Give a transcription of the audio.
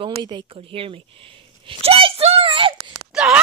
Only they could hear me. Chase!